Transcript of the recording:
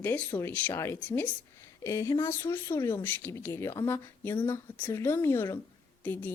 Soru işaretimiz hemen soru soruyormuş gibi geliyor ama yanına hatırlamıyorum dediği.